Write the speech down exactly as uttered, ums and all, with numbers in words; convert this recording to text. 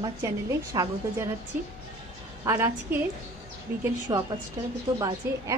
আমার চ্যানেলে স্বাগত জানাচ্ছি। আর আজকে বিকেল সোয়া পাঁচটার মতো বাজে।